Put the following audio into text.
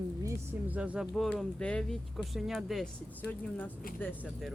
8, за забором 9, кошеня 10. Сьогодні в нас тут 10.